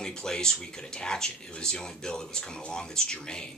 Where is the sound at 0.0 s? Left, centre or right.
Centre.